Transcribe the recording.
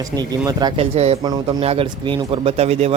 ભેંસની કિંમત રાખેલ છે એ પણ હું તમને આગળ સ્ક્રીન ઉપર બતાવી દેવા.